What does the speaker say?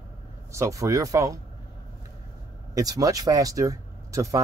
So for your phone, it's much faster to find.